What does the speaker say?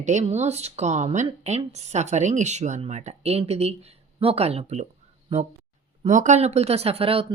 అంటే most common and suffering issue అనమాట. ఏంటిది? మోకాలు నొప్పులు. మోకాలు నొప్పులతో సఫర్ అవుతున్న.